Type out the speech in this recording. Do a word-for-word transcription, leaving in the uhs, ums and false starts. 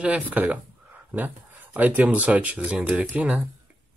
Já fica legal, né? Aí temos o sitezinho dele aqui, né?